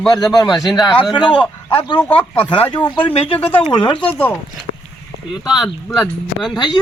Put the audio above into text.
જબર જબર મશીન રાખે. આ પેલું કોક પથરા જેવું ઉપર મેચો કરતા ઉલળતો હતો. એ તો આ પેલા બંધ થઈ ગયું.